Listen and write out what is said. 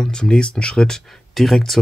Zum nächsten Schritt direkt zur